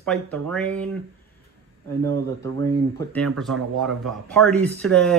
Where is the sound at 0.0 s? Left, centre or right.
Centre.